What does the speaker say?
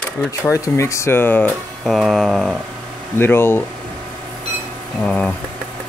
We'll try to mix a little.